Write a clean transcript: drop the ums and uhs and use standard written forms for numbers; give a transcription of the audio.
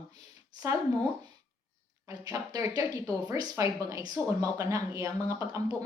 Salmo chapter 32 verse 5, mga igsuon, mao kana ang iyang mga pagampo.